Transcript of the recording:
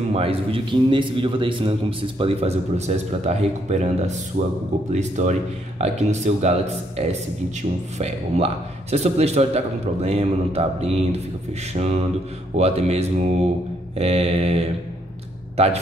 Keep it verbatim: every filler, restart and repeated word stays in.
Mais um vídeo aqui. Nesse vídeo eu vou estar ensinando como vocês podem fazer o processo para estar recuperando a sua Google Play Store aqui no seu Galaxy S vinte e um F E. Vamos lá. Se a sua Play Store tá com algum problema, não tá abrindo, fica fechando, ou até mesmo é, tá